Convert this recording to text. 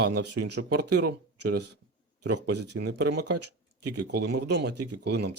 А на всю іншу квартиру через трьохпозиційний перемикач, тільки коли ми вдома, тільки коли нам